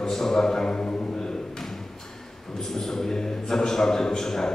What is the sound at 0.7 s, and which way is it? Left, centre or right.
Music, left.